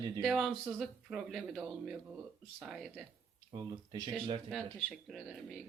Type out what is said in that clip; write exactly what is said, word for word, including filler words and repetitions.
Devamsızlık problemi de olmuyor bu sayede. Oldu. Teşekkürler tekrar. Ben teşekkür ederim. İyi.